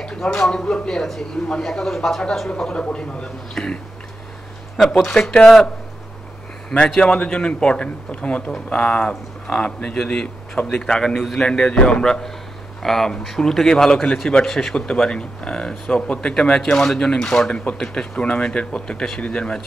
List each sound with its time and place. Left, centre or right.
0.0 s speech: centre
2.6 s speech: centre
7.0 s speech: centre
11.4 s speech: centre
14.8 s speech: centre